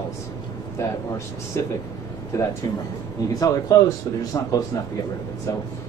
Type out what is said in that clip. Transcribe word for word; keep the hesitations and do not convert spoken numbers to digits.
That are specific to that tumor. And you can tell they're close, but they're just not close enough to get rid of it. So.